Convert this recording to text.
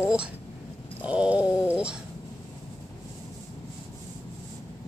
Oh.